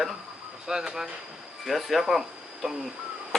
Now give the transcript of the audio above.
ซอยสักพัก เสือพร้อมต้อง